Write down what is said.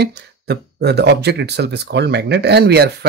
The object itself is called magnet, and we are